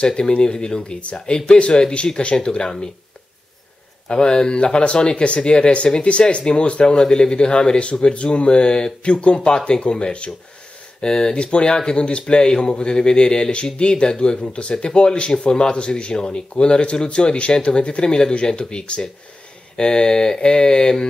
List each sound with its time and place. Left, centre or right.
0.0 s mantra: left
0.4 s speech: left
1.7 s mantra: left
4.1 s speech: left
6.2 s mantra: left
6.6 s speech: left
7.0 s mantra: left
7.8 s speech: left
11.0 s mantra: left
11.3 s speech: left
12.0 s speech: left
19.8 s mantra: left